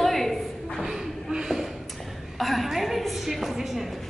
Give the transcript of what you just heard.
Close. Alright. Why are you in this shit position?